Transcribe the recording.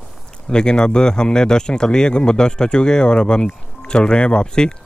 लेकिन अब हमने दर्शन कर लिए बुद्धा स्टैचू के और अब हम चल रहे हैं वापसी।